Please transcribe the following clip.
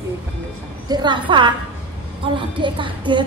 Dek Rafa, kalau dek kaget.